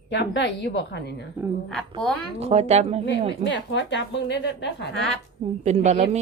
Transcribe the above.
จับได้อยู่บ่ค่ะนี่นะ ครับผม ขอจับมา แม่ พี่ แม่ขอจับเบิ่งได้เด้อค่ะ ครับ เป็นบารมี